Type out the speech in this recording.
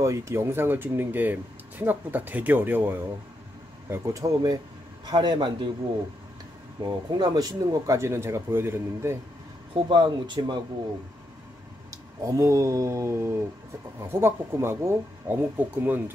이렇게 영상을 찍는 게 생각보다 되게 어려워요. 그래갖고 처음에 파래 만들고 뭐 콩나물 씻는 것까지는 제가 보여드렸는데, 호박 무침하고 어묵, 호박볶음하고 어묵볶음은.